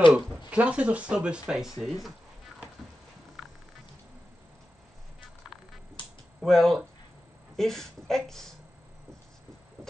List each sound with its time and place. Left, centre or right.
0.1 s speech: centre
6.4 s a woman's voice: centre